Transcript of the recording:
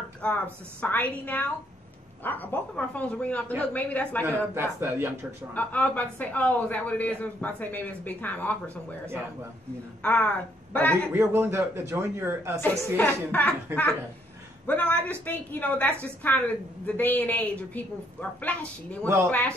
Our society now. Both of our phones are ringing off the hook. Maybe that's like that's the Young Turks are on. I was about to say, oh, is that what it is? I was about to say maybe it's a big time offer somewhere or something. Yeah, well, you know. But we are willing to join your association. Yeah. But no, I just think, you know, that's just kind of the day and age where people are flashy. They want to flash.